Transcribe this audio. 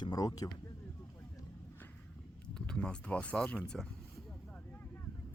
Років. Тут у нас два саджанця.